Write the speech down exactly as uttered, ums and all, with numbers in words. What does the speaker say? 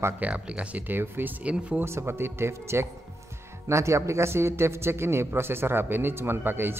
Pakai aplikasi Device Info seperti DevCheck. Nah, di aplikasi DevCheck ini prosesor H P ini cuma pakai.